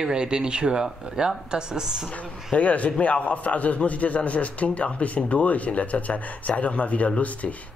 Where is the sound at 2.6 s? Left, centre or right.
Left.